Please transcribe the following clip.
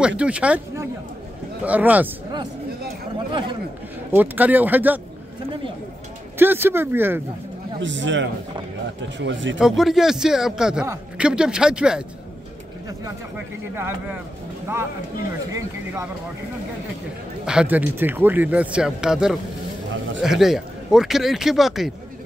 وحده شحال؟ الراس. الراس 14. والقرية وحده؟ 800. تا 700 بزاف. شو الزيتون. أقول يا سي عبد القادر، الكبده بشحال تباعت؟ كبده تباعت أخويا، كاين اللي باع ب 22، كاين اللي باع ب 24. هذا اللي تيقول لنا السي عبد القادر هنايا. والكرعين كي باقيين؟